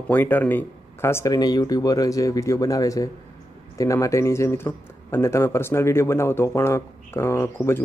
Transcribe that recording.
પોઈન્ટરની, ખાસ કરીને યુટ્યુબર જે વિડીયો બનાવે છે તેના માટેની છે મિત્રો. અને તમે પર્સનલ વિડીયો બનાવો તો પણ ખૂબ જ.